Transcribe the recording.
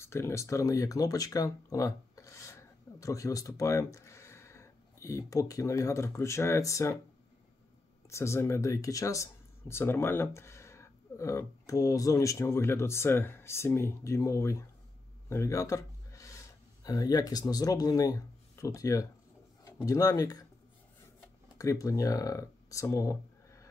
З тильної сторони є кнопочка, вона трохи виступає. І поки навігатор включається, це займе деякий час, це нормально. По зовнішньому вигляду це 7-дюймовий навігатор. Якісно зроблений. Тут є динамік, кріплення самого.